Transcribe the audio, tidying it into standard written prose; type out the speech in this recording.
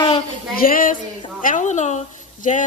Jazz, all in all, Jazz.